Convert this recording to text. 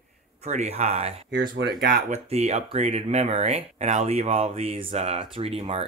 Pretty high. Here's what it got with the upgraded memory, and I'll leave all of these 3DMark